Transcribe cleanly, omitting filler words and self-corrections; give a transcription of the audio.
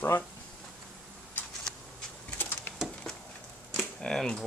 Front. And